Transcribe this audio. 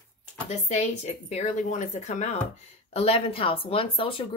The Sage, it barely wanted to come out. 11th house, one social group.